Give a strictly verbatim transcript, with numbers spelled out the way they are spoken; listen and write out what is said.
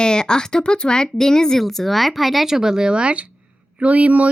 E, ahtapot var, deniz yıldızı var, palyaço balığı var. Loy.